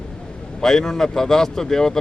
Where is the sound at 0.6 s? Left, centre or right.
Centre.